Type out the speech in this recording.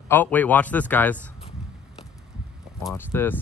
Oh, wait, watch this, guys. Watch this.